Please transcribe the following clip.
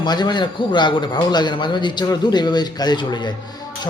মাঝে মাঝে না খুব রাগ ওঠে, ভালো লাগে না, মাঝে মাঝে ইচ্ছা করে দূর এইভাবে কাজে চলে যায়।